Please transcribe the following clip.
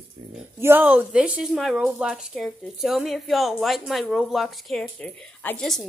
Yo, this is my Roblox character. Tell me if y'all like my Roblox character. I just